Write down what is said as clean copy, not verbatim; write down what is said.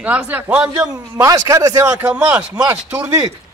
Мо ҳамҷо машқ кардасем, ака, машқ, машқ, турник.